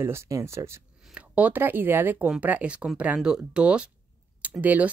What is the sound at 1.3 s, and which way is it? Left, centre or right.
Speech, right.